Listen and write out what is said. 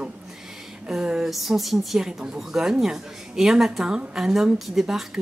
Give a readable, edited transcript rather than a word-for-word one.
Son cimetière est en Bourgogne et un matin, un homme qui débarque